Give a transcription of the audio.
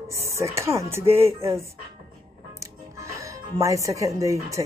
Second, today is my second day in Turkey.